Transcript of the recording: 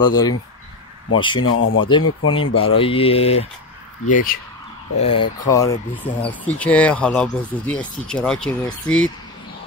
داریم ماشین رو آماده می‌کنیم برای یک کار business ی که حالا به زودی استیکرها که رسید.